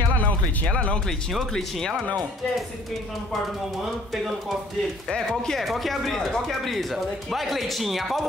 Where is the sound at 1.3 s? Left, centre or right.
Centre.